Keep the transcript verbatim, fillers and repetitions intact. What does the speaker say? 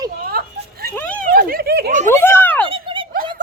বুবু।